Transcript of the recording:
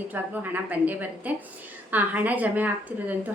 ಖಂಡಿತವಾಗ್ಲೂ ಹಣ ಬಂದೇ ಬರುತ್ತೆ. ಹಣ ಜಮೆ ಆಗ್ತಿರೋದಂತೂ.